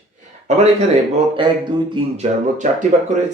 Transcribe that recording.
আবার এখানে মোট 1, 2, 3, 4, মোট চারটি বাক্য রয়েছে।